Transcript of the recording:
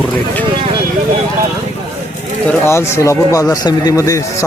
Rate. तर आज सोलापूर बाजार समितीमध्ये.